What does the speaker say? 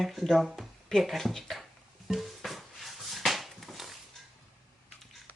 Do piekarnika.